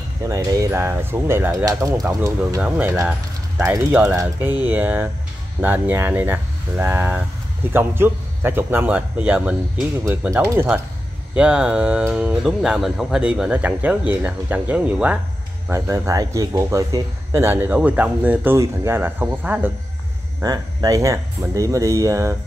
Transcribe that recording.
Chỗ này đây là xuống đây là ra cống công cộng luôn. Đường ống này là tại lý do là cái nền nhà này nè là thi công trước cả chục năm rồi, bây giờ mình chỉ cái việc mình đấu vô thôi, chứ đúng là mình không phải đi mà nó chằng chéo gì nè, chằng chéo nhiều quá mà phải triệt buộc rồi cái nền này đổ bê tông tươi, thành ra là không có phá được. Đó, đây ha, mình đi mới đi.